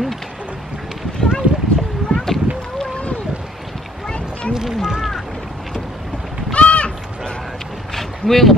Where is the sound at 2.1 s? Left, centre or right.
Centre.